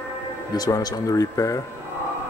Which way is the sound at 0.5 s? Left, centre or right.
Left.